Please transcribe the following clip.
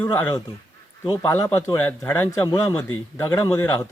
आढळतो. तो पालापाचोळ्यात, झाडांच्या मुळामध्ये, दगडामध्ये राहतो.